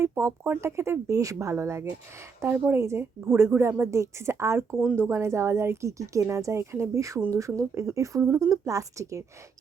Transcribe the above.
এই পপকর্নটা খেতে বেশ ভালো লাগে। তারপরে এই যে ঘুরে ঘুরে আমরা দেখছি যে আর কোন দোকানে যাওয়া যায়, কী কী কেনা যায়। এখানে বেশ সুন্দর সুন্দর এই ফুলগুলো কিন্তু প্লাস্টিকের।